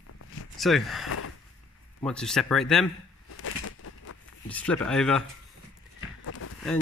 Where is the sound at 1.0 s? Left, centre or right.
Left.